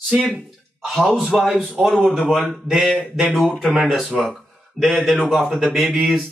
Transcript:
See, housewives all over the world, they do tremendous work. They look after the babies.